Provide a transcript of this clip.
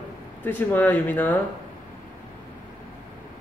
뜻이 뭐야, 유민아?